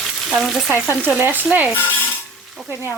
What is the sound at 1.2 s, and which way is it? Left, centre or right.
Stir, right.